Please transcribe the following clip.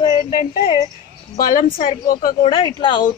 ఏంటంటే బలం సరిపోక కూడా ఇట్లా అవుతుంది.